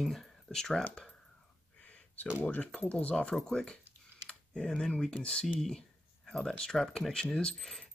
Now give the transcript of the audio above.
The strap. So we'll just pull those off real quick, and then we can see how that strap connection is.